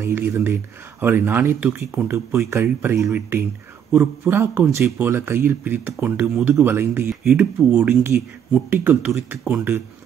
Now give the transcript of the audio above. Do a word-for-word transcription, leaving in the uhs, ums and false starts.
இருந்தேன். அவளை நானே தூக்கி கொண்டு போய் கழிப்பறையில் விட்டேன். ஒரு புறா கொஞ்சை போல கையில் பிடித்து கொண்டு முதுகு வளைந்து இடுப்பு ஒடுங்கி முட்டிகள் துரித்து கொண்டு.